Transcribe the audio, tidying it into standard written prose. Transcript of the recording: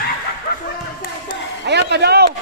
Ayaw pa daw.